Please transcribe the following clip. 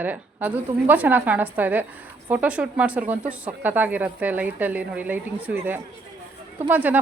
ಅದು ತುಂಬ ಚೆನ್ನಾಗಿ ಕಾಣಿಸ್ತಾ ಇದೆ. Photo shoot ಮಾಡಿಸೋರ್ಗಂತೂ ಸಖತ್ತಾಗಿರುತ್ತೆ. ಲೈಟಲ್ಲಿ ನೋಡಿ, ಲೈಟಿಂಗ್ಸು ಇದೆ. ತುಂಬ ಜನ.